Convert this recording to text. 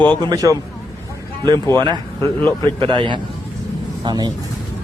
ผัวคุณผู้ชม ลืมผัวนะโละพลิกไปได้ฮะ ทางนี้